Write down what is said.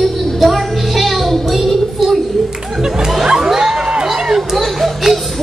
There's a dark hell waiting for you. It's not what we want, it's